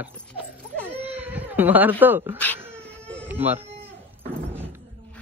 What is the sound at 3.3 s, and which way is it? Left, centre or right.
Speech, centre.